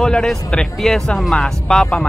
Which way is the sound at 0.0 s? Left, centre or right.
Centre.